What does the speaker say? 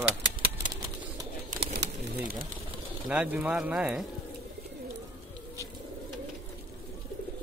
यही का ना बीमार ना है।